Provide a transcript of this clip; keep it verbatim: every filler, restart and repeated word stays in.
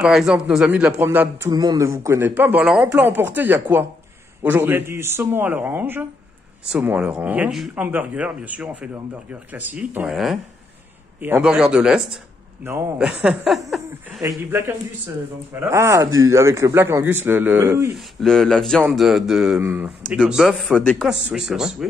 Par exemple, nos amis de la promenade, tout le monde ne vous connaît pas. Bon, alors en plat emporté, il y a quoi aujourd'hui? Il y a du saumon à l'orange. Saumon à l'orange. Il y a du hamburger, bien sûr, on fait le hamburger classique. Ouais. Et hamburger après, de l'Est. Non. Avec du Black Angus, donc voilà. Ah, du, avec le Black Angus, le, le, oui, oui. Le, la viande de, de bœuf d'Écosse, oui, c'est vrai. Oui.